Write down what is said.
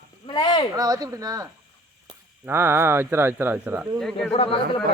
அண்ணா வச்சு விட்டுண்ணா. நான் வச்சுரா வச்சுரா வச்சுரா.